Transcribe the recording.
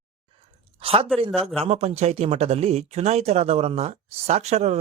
ಆದ್ದರಿಂದ ಗ್ರಾಮ ಪಂಚಾಯಿತಿ ಮಟ್ಟದಲ್ಲಿ ಚುನಾಯಿತರಾದವರನ್ನು ಸಾಕ್ಷರರ.